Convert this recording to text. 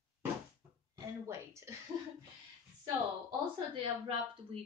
And wait. So also they are wrapped with